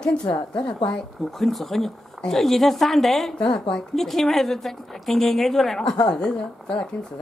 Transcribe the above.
肯吃，这才乖。我肯吃很，这一天三顿。这才乖。你肯还是在跟跟挨着来了。啊，这是，这来肯吃。